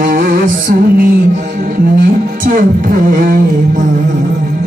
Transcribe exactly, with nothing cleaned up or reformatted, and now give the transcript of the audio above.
యేసుని నిత్య ప్రేమ.